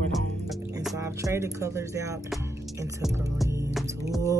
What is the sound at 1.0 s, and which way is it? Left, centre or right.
Speech, centre.